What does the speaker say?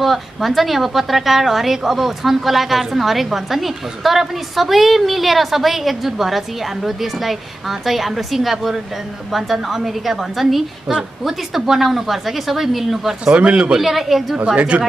अब भन्छ नि, अब पत्रकार हरेक अब छन्, कलाकार छन् हरेक भन्छन् नि, तर पनि सबै मिलेर सबै एकजुट भएर चाहिँ हाम्रो देशलाई चाहिँ हाम्रो सिङ्गापुर भन्छन्, अमेरिका भन्छन् नि, तर हो त्यस्तो बनाउनु पर्छ कि सबै मिल्नुपर्छ, सबै मिलेर एकजुट भएर।